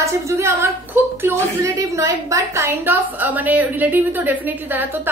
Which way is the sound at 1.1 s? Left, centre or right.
Right.